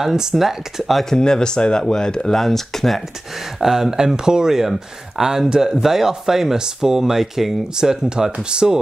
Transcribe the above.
Landsknecht, I can never say that word, Landsknecht Emporium, and they are famous for making certain type of swords.